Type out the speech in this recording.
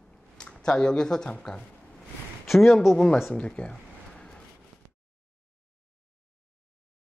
자, 여기서 잠깐 중요한 부분 말씀드릴게요.